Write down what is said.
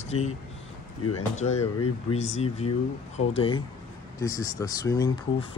You enjoy a very breezy view whole day. This is the swimming pool.